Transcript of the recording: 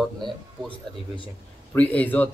နဲ့ post activation။ Pre exhaust.